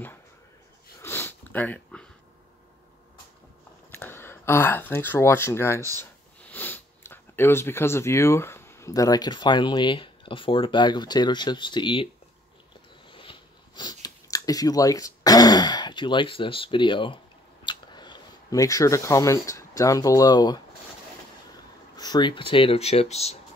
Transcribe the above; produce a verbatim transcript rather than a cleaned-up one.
Alright. Ah, thanks for watching, guys. It was because of you that I could finally afford a bag of potato chips to eat. If you liked, if you liked this video, make sure to comment down below free potato chips.